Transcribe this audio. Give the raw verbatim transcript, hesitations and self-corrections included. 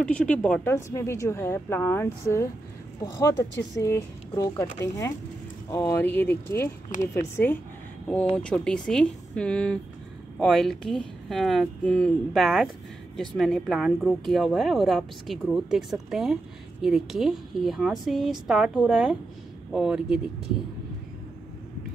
छोटी छोटी बॉटल्स में भी जो है प्लांट्स बहुत अच्छे से ग्रो करते हैं। और ये देखिए, ये फिर से वो छोटी सी ऑयल की बैग जिसमें मैंने प्लांट ग्रो किया हुआ है और आप इसकी ग्रोथ देख सकते हैं। ये देखिए, यहाँ से स्टार्ट हो रहा है और ये देखिए।